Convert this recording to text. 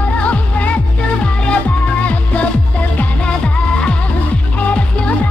De tu variedad, cóctel carnaval. Eres mi otra.